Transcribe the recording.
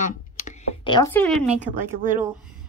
They also did make it like a little